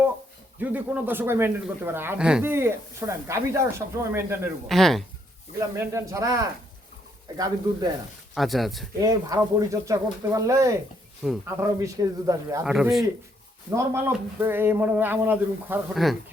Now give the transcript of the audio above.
যদি কোনো দর্শক মেনটেন করতে পারে, আর যদি শোনেন, গাভীটা সবসময় মেনটেনের উপর। এগুলা মেনটেন ছাড়া গাভীর দুধ দেয় না। আচ্ছা আচ্ছা। এর ভালো পরিচর্যা করতে পারলে 18-20 কেজি দুধ আসবে। আর 18-20। যদি নর্মাল এই মনে করেন আমরা যেরকম খড়।